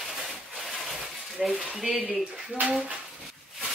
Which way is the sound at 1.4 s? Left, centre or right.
Centre.